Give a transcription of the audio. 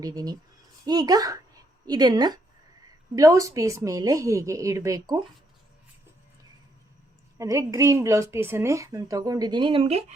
ಈಗ ಇದನ್ನು blouse piece ಮೇಲೆ ಹೀಗೆ ಇಡಬೇಕು. ಅಂದರೆ ಗ್ರೀನ್ ಬ್ಲೌಸ್ ಪೀಸನ್ನೇ ನಾನು ತೊಗೊಂಡಿದ್ದೀನಿ. ನಮಗೆ.